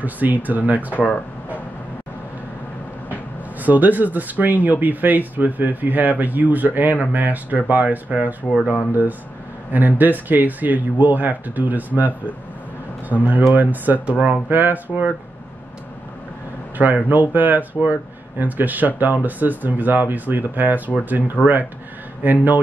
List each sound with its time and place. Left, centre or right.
0.0 s speech: right
0.9 s a sound: left
3.6 s speech: right
9.7 s speech: right
13.1 s speech: right
16.7 s a man's voice: right
21.4 s speech: left
22.2 s speech: right